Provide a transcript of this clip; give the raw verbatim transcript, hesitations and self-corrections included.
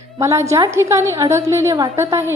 मला ज्या ठिकाणी अडकलेले वाटत आहे.